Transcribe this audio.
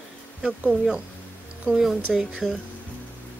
要共用这一颗。